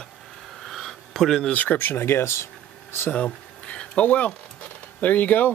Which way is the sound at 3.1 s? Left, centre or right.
Left.